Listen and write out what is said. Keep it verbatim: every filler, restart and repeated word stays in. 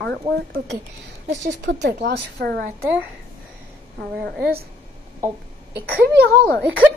Artwork. Okay, let's just put the Glossifer right there. Or where it is. Oh, it could be a holo. It could.